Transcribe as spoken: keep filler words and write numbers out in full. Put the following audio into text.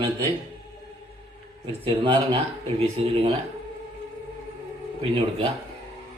സമയത്ത് ഒരു ചെറുനാരങ്ങ ഒരു പീസ് ഇതിലിങ്ങനെ പിഴിഞ്ഞു കൊടുക്കുക.